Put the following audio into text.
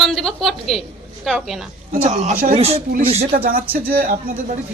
দিব কোর্টকে, কাউকে না। আচ্ছা, বিষয় হচ্ছে পুলিশ যেটা জানাচ্ছে যে আপনাদের বাড়ি।